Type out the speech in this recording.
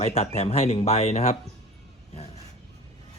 ใบตัดแถมให้1ใบนะครับ